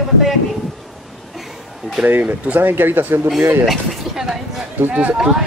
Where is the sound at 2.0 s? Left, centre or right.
Right.